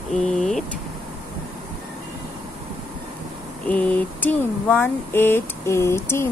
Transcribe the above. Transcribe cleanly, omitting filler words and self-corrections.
8, 18, 1 8 18.